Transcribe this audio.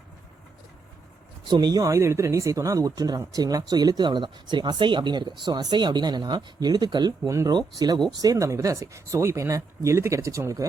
So மெய்யும் ஆயுத எழுத்து ரெண்டையும் சேர்த்தோம்னா அது ஒற்றுன்றாங்க. சரிங்களா? ஸோ எழுத்து அவ்வளோதான். சரி, அசை அப்படின்னு இருக்கு. ஸோ அசை அப்படின்னா என்னன்னா எழுத்துக்கள் ஒன்றோ சிலவோ சேர்ந்து அமைவது அசை. ஸோ இப்போ என்ன எழுத்து கிடைச்சிச்சு உங்களுக்கு.